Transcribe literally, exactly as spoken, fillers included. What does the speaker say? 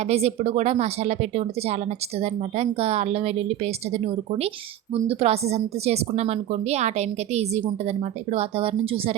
Cabbage ఎప్పుడు కూడా మసాలా పెట్టి వండితే చాలా నచ్చుతుంది అనమాట. ఇంకా అల్లం వెల్లుల్లి పేస్ట్ అది నూరుకొని ముందు ప్రాసెస్ అంతా చేసుకున్నాం అనుకోండి, ఆ టైంకి అయితే ఈజీగా ఉంటుంది అనమాట. ఇక్కడ వాతావరణం చూసారా.